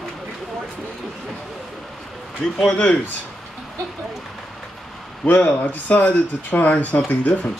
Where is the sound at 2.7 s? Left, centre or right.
Left.